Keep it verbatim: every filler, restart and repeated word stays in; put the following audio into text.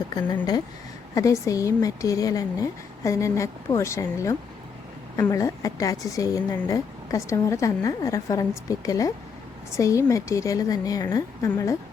കൊടുക്കുന്നുണ്ട്. അതേ same material തന്നെ അതിന്റെ നെക്ക് പോർഷനിലും നമ്മൾ അറ്റാച്ച് ചെയ്യുന്നുണ്ട്. കസ്റ്റമർ തന്ന റെഫറൻസ് പിക്കിൽ സെയിം മെറ്റീരിയൽ തന്നെയാണ് നമ്മൾ.